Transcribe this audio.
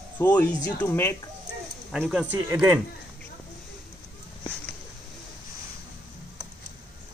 So easy to make, and you can see again.